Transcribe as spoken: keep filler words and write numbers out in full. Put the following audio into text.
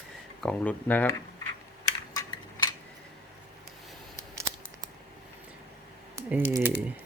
กล่องหลุดนะครับ เอ